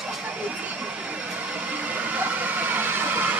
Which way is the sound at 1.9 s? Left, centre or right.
Right.